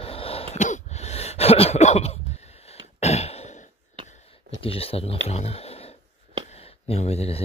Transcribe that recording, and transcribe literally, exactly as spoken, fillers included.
Perché c'è stata una frana. Andiamo a vedere se